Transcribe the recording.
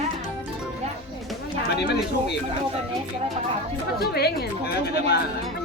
วันนี้มันในช่วงเองนะ มันสู้เองเนี่ย เออก็จะว่า